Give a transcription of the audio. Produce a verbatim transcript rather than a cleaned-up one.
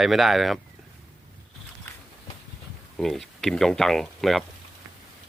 ไม่ได้นะครับ นี่กิมจองจังนะครับ